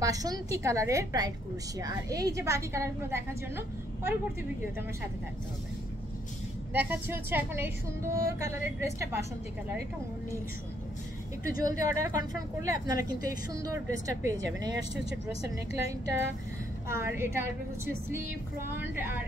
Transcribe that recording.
বাসন্তী কালারের প্রাইড ক্রুশিয়া। আর এই যে বাকি কালারগুলো দেখার জন্য পরবর্তী ভিডিওতে আমার সাথে থাকতে হবে। দেখাচ্ছি হচ্ছে এখন এই সুন্দর কালারের ড্রেসটা, বাসন্তী কালার, এটা অনেক সুন্দর। একটু জলদি অর্ডার কনফার্ম করলে আপনারা কিন্তু এই সুন্দর ড্রেসটা পেয়ে যাবেন। এই আসছে হচ্ছে ড্রেসের নেকলাইনটা, আর এটা আসবে হচ্ছে স্লিভ ফ্রন্ট, আর